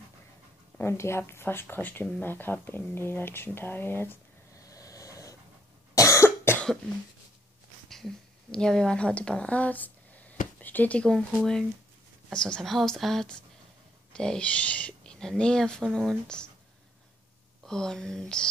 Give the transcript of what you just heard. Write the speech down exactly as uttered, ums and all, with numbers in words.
Und ich habe fast keine Stimme mehr gehabt in den letzten Tagen jetzt. Ja, wir waren heute beim Arzt. Bestätigung holen. Also unserem Hausarzt. Der ist in der Nähe von uns. Und